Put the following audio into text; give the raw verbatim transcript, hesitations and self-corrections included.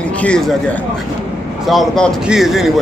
Many kids I got. It's all about the kids anyway.